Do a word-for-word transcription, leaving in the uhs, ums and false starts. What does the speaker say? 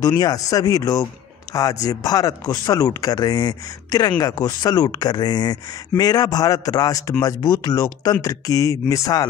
दुनिया सभी लोग आज भारत को सलूट कर रहे हैं, तिरंगा को सलूट कर रहे हैं। मेरा भारत राष्ट्र मजबूत लोकतंत्र की मिसाल।